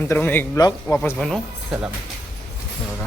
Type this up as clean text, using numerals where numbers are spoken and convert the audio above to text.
नंतर मग एक ब्लॉग वापस बनवू. चला मग. हे बघा.